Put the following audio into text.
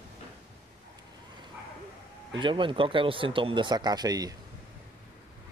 Giovanni, qual que era o sintoma dessa caixa aí?